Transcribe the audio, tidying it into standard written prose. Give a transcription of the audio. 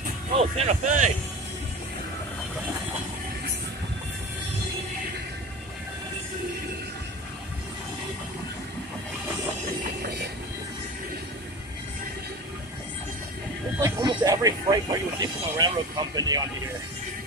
Oh, Santa Fe! It's like almost every freight car you would see from a railroad company on here.